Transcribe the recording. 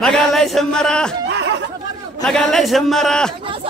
መጋላይ ሰመራ፣ መጋላይ ሰመራ።